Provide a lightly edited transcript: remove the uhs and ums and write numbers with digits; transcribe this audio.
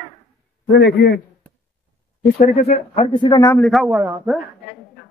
ये देखिए, इस तरीके से हर किसी का नाम लिखा हुआ है यहाँ पे।